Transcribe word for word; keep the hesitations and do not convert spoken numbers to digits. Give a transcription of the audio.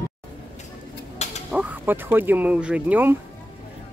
Ох, подходим мы уже днем.